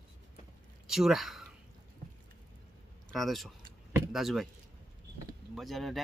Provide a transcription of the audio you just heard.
चिउरा खाँदैछु दाजुभाइ। बजार।